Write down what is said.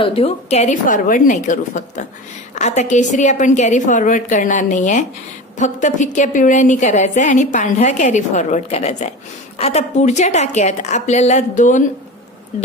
देऊ, carry forward नाही करू फक्त. आता केशरी आपण कॅरी फॉरवर्ड करणार नाही आहे, फक्त फिक्या पिवळ्यांनी करायचं आहे आणि पांढरा कॅरी फॉरवर्ड करायचा आहे. आता पुढच्या टाक्यात आपल्याला दोन.